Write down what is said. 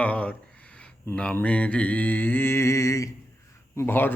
নামেরই।